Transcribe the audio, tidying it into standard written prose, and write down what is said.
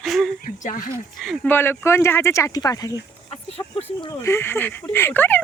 জাহাজ। বলো, কোন জাহাজে চারটি পা থাকে? আজকে সব কোশ্চেনগুলো মানে কঠিন। কঠিন।